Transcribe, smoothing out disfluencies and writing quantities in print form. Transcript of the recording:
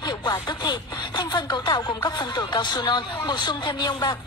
Hiệu quả tức thì. Thành phần cấu tạo gồm các phân tử cao su non, bổ sung thêm ion bạc.